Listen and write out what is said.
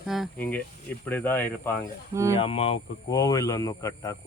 இங்க இப்படிதான் இருப்பாங்க. இங்க அம்மாவுக்கு கோவில் ஒன்று கட்ட.